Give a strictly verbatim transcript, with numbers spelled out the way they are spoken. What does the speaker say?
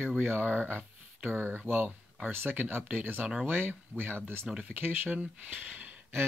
Here we are after, well, our second update is on our way. We have this notification.